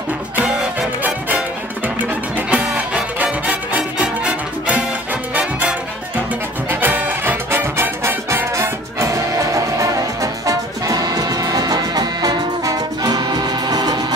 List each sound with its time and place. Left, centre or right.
0.4 s music: right